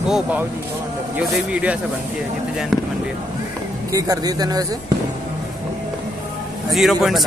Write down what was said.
ओ बाबूजी ये देख वीडियो ऐसे बनती है जितने जैन बन रही है। की कर दी तने वैसे? 0.